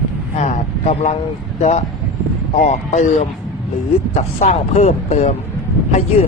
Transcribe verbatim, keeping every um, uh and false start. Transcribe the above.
อ่ากำลังจะ ต่อเติมหรือจัดสร้างเพิ่มเติมให้ยืด